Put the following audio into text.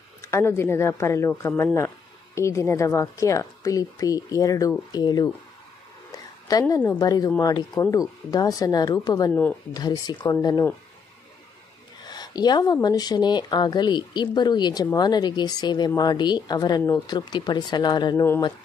ಅನುದಿನದ ಪರಲೋಕ ಮನ್ನಾ. ಈ ದಿನದ ವಾಕ್ಯ ಫಿಲಿಪ್ಪಿ 2:7. ತನ್ನನ್ನು ಬರಿದು ಮಾಡಿಕೊಂಡು ದಾಸನ ರೂಪವನ್ನು ಧರಿಸಿಕೊಂಡನು. ಯಾವ ಮನುಷ್ಯನೇ ಆಗಲಿ ಇಬ್ಬರು ಯಜಮಾನರಿಗೆ ಸೇವೆ ಮಾಡಿ ಅವರನ್ನು ತೃಪ್ತಿಪಡಿಸಲಾರನು.